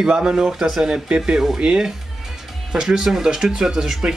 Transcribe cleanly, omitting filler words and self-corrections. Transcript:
War mir noch, dass eine PPPoE-Verschlüsselung unterstützt wird, also sprich,